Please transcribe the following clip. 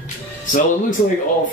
So it looks like all